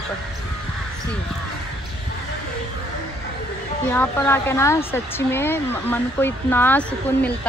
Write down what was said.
यहाँ पर आके ना सच्ची में मन को इतना सुकून मिलता।